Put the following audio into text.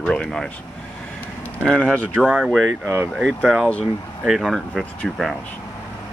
Really nice. And it has a dry weight of 8,852 pounds.